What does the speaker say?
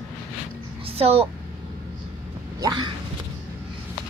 So, yeah.